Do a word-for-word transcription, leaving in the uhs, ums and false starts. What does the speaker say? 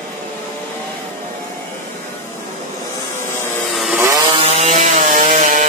(no speech)